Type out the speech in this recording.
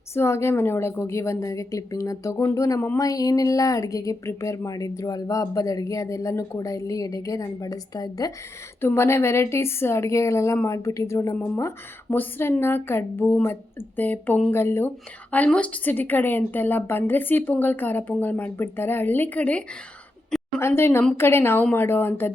So ಹಾಗೆ ಮನೆ ಒಳಗೆ ಹೋಗಿ ಒಂದಾಗೆ ಕ್ಲಿಪ್ಪಿಂಗ್ನ ತೊಗೊಂಡು ನಮ್ಮಮ್ಮ ಏನೆಲ್ಲ ಅಡುಗೆಗೆ ಪ್ರಿಪೇರ್ ಮಾಡಿದ್ರು ಅಲ್ವಾ ಹಬ್ಬದ ಅಡುಗೆ, ಅದೆಲ್ಲನೂ ಕೂಡ ಇಲ್ಲಿ ಎಡೆಗೆ ನಾನು ಬಡಿಸ್ತಾ ಇದ್ದೆ. ತುಂಬಾ ವೆರೈಟೀಸ್ ಅಡುಗೆಗಳೆಲ್ಲ ಮಾಡಿಬಿಟ್ಟಿದ್ರು ನಮ್ಮಮ್ಮ. ಮೊಸರನ್ನ, ಕಡುಬು ಮತ್ತು ಪೊಂಗಲ್ಲು. ಆಲ್ಮೋಸ್ಟ್ ಸಿಟಿ ಕಡೆ ಅಂತೆಲ್ಲ ಬಂದರೆ ಸಿಹಿ ಪೊಂಗಲ್, ಖಾರ ಪೊಂಗಲ್ ಮಾಡಿಬಿಡ್ತಾರೆ. ಹಳ್ಳಿ ಕಡೆ ಅಂದರೆ ನಮ್ಮ ಕಡೆ ನಾವು ಮಾಡೋ ಅಂಥದ್ದು.